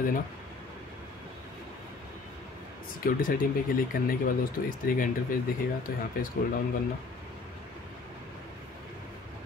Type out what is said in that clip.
देना। Security setting पे click करने के बाद दोस्तों इस तरीके का इंटरफेस दिखेगा, तो यहाँ पे स्क्रॉल डाउन करना।